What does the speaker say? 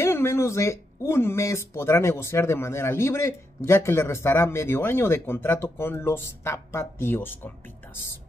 En menos de un mes podrá negociar de manera libre, ya que le restará medio año de contrato con los tapatíos, compitas.